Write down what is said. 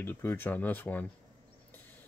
The pooch on this one.